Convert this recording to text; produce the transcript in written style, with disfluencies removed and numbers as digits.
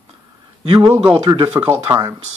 You will go through difficult times.